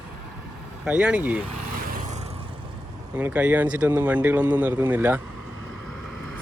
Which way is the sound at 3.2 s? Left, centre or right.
Centre.